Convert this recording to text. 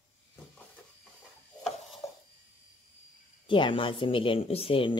Diğer malzemelerin üzerine.